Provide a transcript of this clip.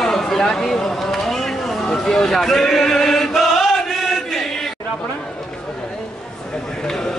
ज़िंदान दी।